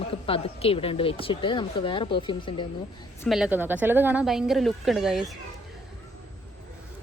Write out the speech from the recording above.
നമുക്ക് പതുക്കെ ഇവിടെ ഉണ്ട് വെച്ചിട്ട് നമുക്ക് വേറെ പെർഫ്യൂംസിന്റെ ഒന്ന് സ്മെല്ലൊക്കെ നോക്കാം. ചിലത് കാണാൻ ഭയങ്കര ലുക്കുണ്ട് ഗൈസ്.